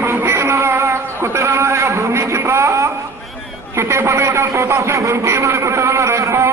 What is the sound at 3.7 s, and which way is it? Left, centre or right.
A man's voice, right.